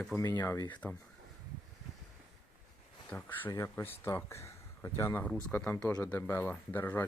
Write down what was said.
Поміняв їх там. Так що якось так. Хоча нагрузка там теж дебела. Держать.